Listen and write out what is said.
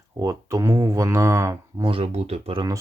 От, тому вона може бути переносна.